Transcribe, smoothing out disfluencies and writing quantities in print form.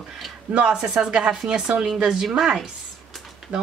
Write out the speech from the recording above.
Nossa, essas garrafinhas são lindas demais. Dá